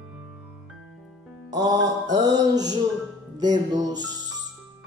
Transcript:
Ó anjo de luz.